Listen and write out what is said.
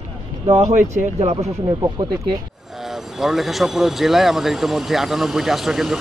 দেওয়া হয়েছে জেলা প্রশাসনের পক্ষ থেকে। বড়লেখা সহ পুরো জেলায় আমাদের ইতিমধ্যে 98টি আশ্রয়কেন্দ্র।